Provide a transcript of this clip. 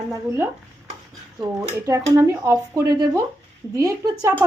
রান্নাগুলো। তো এটা এখন আমি অফ করে দেব, দিয়ে একটু চাপা।